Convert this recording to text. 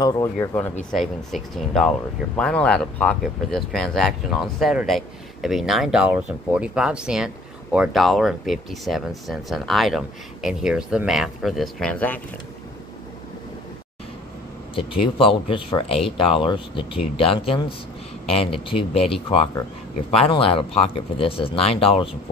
Total, you're going to be saving $16. Your final out-of-pocket for this transaction on Saturday will be $9.45 or $1.57 an item. And here's the math for this transaction. The two Folgers for $8, the two Duncans, and the two Betty Crocker. Your final out-of-pocket for this is $9.45.